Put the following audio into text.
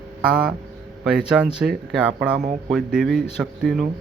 આ પહેચાન છે કે આપણામાં કોઈ દેવી શક્તિનું.